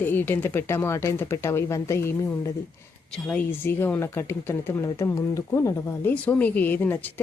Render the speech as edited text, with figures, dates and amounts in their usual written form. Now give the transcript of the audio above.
ఇటెంత పెట్టామో అటెంత పెట్టామో ఇవంతా ఏమీ ఉండదు. చాలా ఈజీగా ఉన్న కటింగ్తో అయితే మనమైతే ముందుకు నడవాలి. సో మీకు ఏది నచ్చితే.